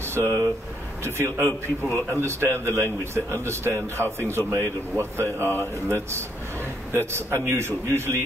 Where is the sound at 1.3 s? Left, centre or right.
Right.